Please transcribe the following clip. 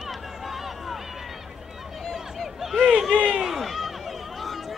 Spingi!